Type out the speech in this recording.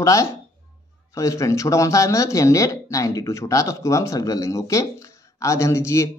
छोटा है, sorry student छोटा कौन सा है, 392 छोटा है, तो उसको हम सेलेक्ट कर लेंगे। ओके, आगे ध्यान दीजिए।